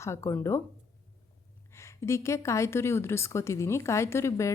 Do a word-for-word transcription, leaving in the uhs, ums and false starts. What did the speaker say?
ಹಾಕ್ಕೊಂಡು ಇದಕ್ಕೆ ಕಾಯಿ ತುರಿ ಉದುರಿಸ್ಕೋತಿದ್ದೀನಿ. ಕಾಯಿ ತುರಿ ಬೇಡ.